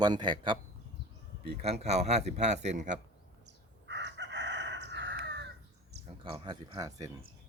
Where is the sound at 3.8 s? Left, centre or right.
Right.